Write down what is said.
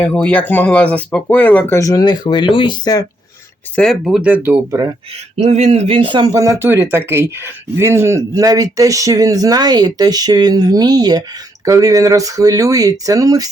Його як могла заспокоїла, кажу: "Не хвилюйся, все буде добре". Ну, він сам по натурі такий. Він навіть те, що він знає, те, що він вміє, коли він розхвилюється, ну, ми всі.